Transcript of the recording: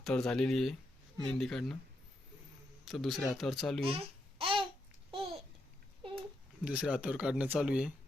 हातावर झालेली आहे मेहंदी काढणं, तर दुसऱ्या हातावर चालू आहे, दुसऱ्या हातावर काढणं चालू आहे.